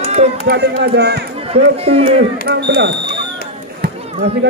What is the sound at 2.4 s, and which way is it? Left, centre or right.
Speech, right.